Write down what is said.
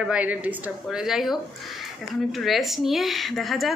বাইরে ডিস্টার্ব করে। যাই হোক, এখন একটু রেস্ট নিয়ে দেখা যাক।